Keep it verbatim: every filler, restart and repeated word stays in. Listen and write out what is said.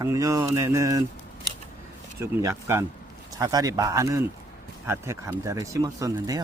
작년에는 조금 약간 자갈이 많은 밭에 감자를 심었었는데요.